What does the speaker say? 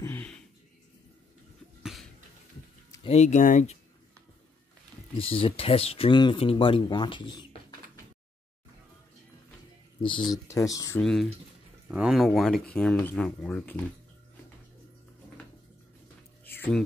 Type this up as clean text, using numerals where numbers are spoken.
Hey guys, this is a test stream if anybody watches. This is a test stream. I don't know why the camera's not working. Stream.